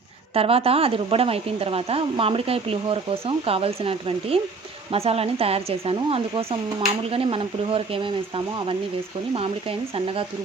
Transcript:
తర్వాత అది రుబ్బడం అయిపోయిన తర్వాత మామిడికాయ పులిహోర కోసం కావాల్సినటువంటి మసాలాని తయారు చేశాను. అందుకోసం మామూలుగానే మనం పులిహోరకి ఏమేమి వేస్తామో అవన్నీ వేసుకొని మామిడికాయని సన్నగా.